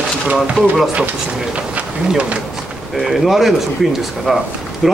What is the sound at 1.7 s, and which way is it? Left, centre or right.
Speech, right.